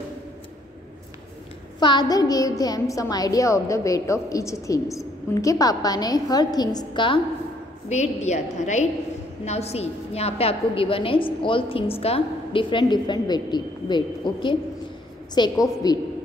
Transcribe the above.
Father gave them some idea of the weight of each things. उनके पापा ने हर things का वेट दिया था, right. Now see, यहाँ पे आपको गिवन है ऑल थिंग्स का different different weight. Okay, sack of wheat.